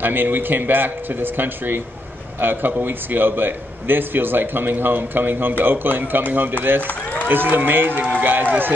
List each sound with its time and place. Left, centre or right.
0.0 s a man's voice: right